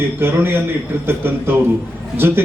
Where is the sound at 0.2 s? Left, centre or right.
Right.